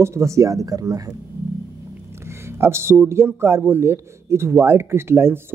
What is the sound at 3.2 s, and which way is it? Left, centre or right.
Speech, right.